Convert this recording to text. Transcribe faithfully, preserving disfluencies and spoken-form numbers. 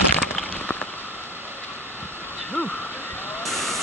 Whew.